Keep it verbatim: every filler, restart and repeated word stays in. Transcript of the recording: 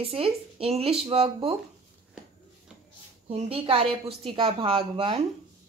This is English workbook, Hindi कार्य पुस्तिका भाग one.